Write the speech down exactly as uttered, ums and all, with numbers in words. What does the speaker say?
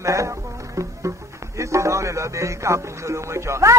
Isi na ọlịlọ be ike akwụndolo nwe chọ.